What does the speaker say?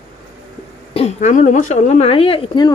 عملوا ما شاء الله معايا.